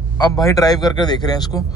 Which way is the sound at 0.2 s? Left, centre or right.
Centre.